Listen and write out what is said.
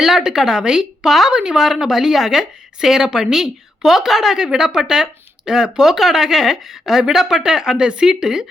வெள்ளாட்டுக்கடாவை பாவ நிவாரண பலியாக சேர பண்ணி போக்காடாக விடப்பட்ட அந்த சீட்டு.